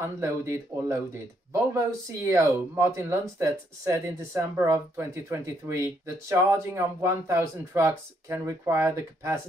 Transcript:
Unloaded or loaded. Volvo CEO Martin Lundstedt said in December of 2023, the charging of 1,000 trucks can require the capacity